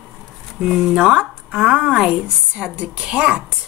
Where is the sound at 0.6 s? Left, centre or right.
Centre.